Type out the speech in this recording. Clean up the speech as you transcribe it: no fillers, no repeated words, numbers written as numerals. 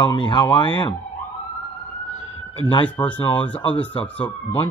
Telling me how I am. A nice person, all this other stuff. So one